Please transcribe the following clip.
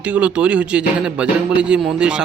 মূর্তিগুলো তৈরি হচ্ছে, যেখানে বজরংবলীজি মন্দির।